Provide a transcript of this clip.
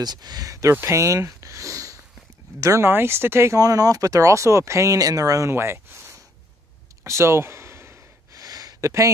They're a pain. They're nice to take on and off, but they're also a pain in their own way. So the pain